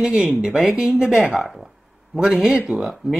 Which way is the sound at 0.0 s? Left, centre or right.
Centre.